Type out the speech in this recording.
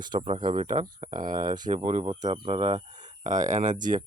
Stop রাখা better. সে পরিবর্তে আপনারা এনার্জি।